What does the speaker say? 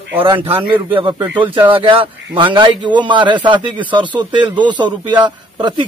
और 98 रुपया पर पेट्रोल चला गया। महंगाई की वो मार है साथ ही कि सरसों तेल 200 रुपया प्रति।